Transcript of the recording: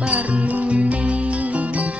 Perlune.